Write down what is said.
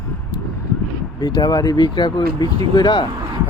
ভিটা বাড়ি বিক্রি কইরা।